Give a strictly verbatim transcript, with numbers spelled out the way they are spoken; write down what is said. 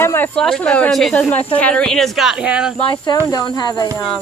I have my flash on my phone because my phone. Katarina's got Hannah. My phone don't have a um.